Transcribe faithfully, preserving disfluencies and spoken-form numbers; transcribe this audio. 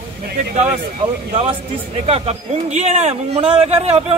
මෙතෙක් දවස් දවස් තිස් එකක් මුන් ගියේ නෑ. මුන් මොනවද කරේ? අපේ.